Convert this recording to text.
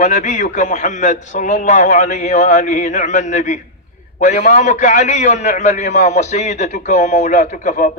ونبيك محمد صلى الله عليه وآله نعم النبي، وإمامك علي نعم الإمام، وسيدتك ومولاتك فاطمة.